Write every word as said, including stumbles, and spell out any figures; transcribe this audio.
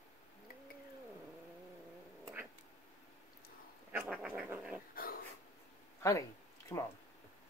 Honey, come on.